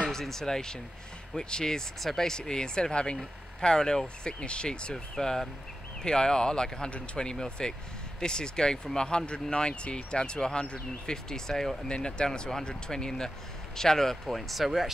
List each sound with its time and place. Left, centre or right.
0.1 s speech: centre
2.0 s speech: centre; by 4.9 s left
4.9 s speech: centre